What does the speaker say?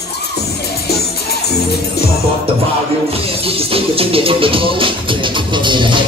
Pump up the volume, dance with the speaker till you hear it blow. Then put in a head.